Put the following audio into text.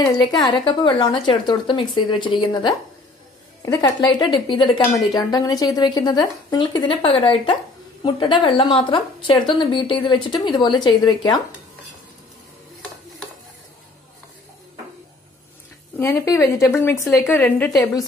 ഇതിലേക്ക് അര കപ്പ് വെള്ളമാണ് ചേർത്ത് കൊടുത്ത് മിക്സ് ചെയ്ത് വെച്ചിരിക്കുന്നത്. ഇത് കട്ട്ലൈറ്റ് ഡിപ്പ് ചെയ്തെടുക്കാൻ വേണ്ടിയിട്ടാണ് അങ്ങനെ ചെയ്ത് വെക്കുന്നത്. നിങ്ങൾക്ക് ഇതിന് പകരമായിട്ട് മുട്ടയുടെ വെള്ളം മാത്രം ചേർത്തൊന്ന് ബീറ്റ് ചെയ്ത് വെച്ചിട്ടും ഇതുപോലെ ചെയ്ത് വെക്കാം. ഞാനിപ്പോൾ ഈ വെജിറ്റബിൾ മിക്സിലേക്ക് 2 ടേബിൾ